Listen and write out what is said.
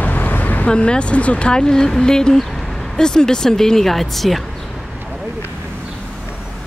Man merkt in so Teileläden ist ein bisschen weniger als hier.